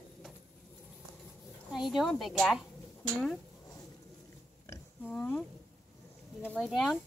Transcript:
How you doing, big guy? Hmm? Hmm? You gonna lay down?